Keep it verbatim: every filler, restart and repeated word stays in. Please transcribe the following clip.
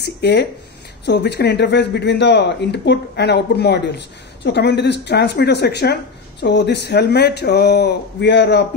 A, so which can interface between the input and output modules. So coming to this transmitter section, so this helmet uh, we are uh,